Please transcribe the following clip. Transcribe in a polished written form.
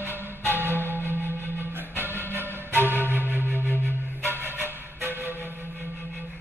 (no speech)